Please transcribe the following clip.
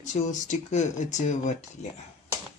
ചൂസ്റ്റിക്ക് വെച്ച് പറ്റില്ല.